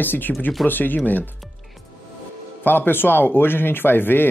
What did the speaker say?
Esse tipo de procedimento. Fala pessoal, hoje a gente vai ver